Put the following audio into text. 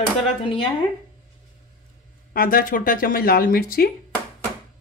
दरदरा धनिया है, आधा छोटा चम्मच लाल मिर्ची।